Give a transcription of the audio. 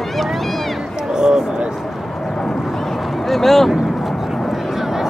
Oh, nice. Hey, Mel.